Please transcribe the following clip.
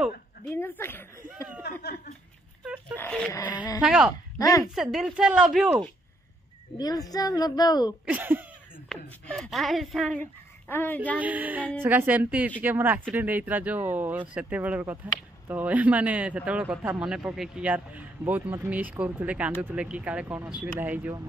ଦିନ। ସାଙ୍ଗ, दिल से love you. दिल से love you. ସାଙ୍ଗ। ସୋ ସେମିତି ଟିକେ ମୋର ଆକ୍ସିଡେଣ୍ଟ ହେଇଥିଲା ଯେଉଁ ସେତେବେଳର କଥା। ତ ଏମାନେ ସେତେବେଳେ କଥା ମନେ ପକେଇକି ୟାର ବହୁତ ମୋତେ ମିସ୍ କରୁଥିଲେ, କାନ୍ଦୁଥିଲେ କି କାଳେ କ'ଣ ଅସୁବିଧା ହେଇଯିବ।